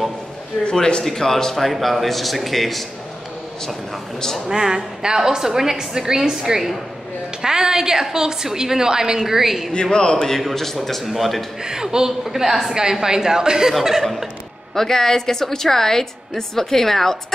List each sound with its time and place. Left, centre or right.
0.7 s a man's voice: left
1.0 s a woman's voice: centre
4.5 s a woman's voice: centre
9.7 s a man's voice: left
10.5 s speech: centre
11.6 s a woman's voice: centre
14.8 s a woman's voice: centre